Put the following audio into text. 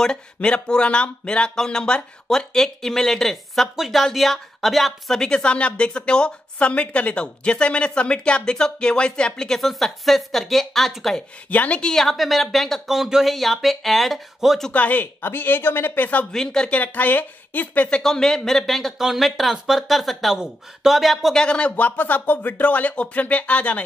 मेरा पूरा नाम, मेरा अकाउंट नंबर और एक ईमेल एड्रेस, सब कुछ डाल दिया। अभी आप सभी के सामने आप देख सकते हो, सबमिट कर लेता हूं। जैसे मैंने सबमिट किया आप देख सकते हो KYC application success करके आ चुका है, यानी कि यहाँ पे मेरा बैंक अकाउंट जो है यहाँ पे ऐड हो चुका है। अभी ये जो मैंने पैसा विन करके रखा है इस पैसे को मैं मेरे बैंक अकाउंट में ट्रांसफर कर सकता हूँ। तो अभी आपको क्या करना है, वापस आपको विड्रॉ वाले ऑप्शन पे आ जाना है।